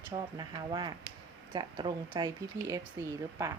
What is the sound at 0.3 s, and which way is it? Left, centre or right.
Speech, centre.